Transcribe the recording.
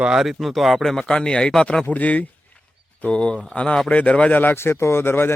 તો આ રીતનું તો આપણે મકાનની હાઈટમાં 3 ફૂટ જેવી. તો આના આપણે દરવાજા લાગશે તો દરવાજા.